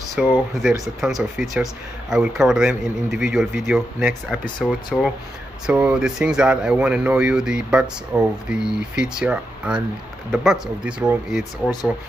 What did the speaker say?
So there's a tons of features. I will cover them in individual video next episode. So the things that I want to know you, the bugs of the feature and the bugs of this ROM, it's also.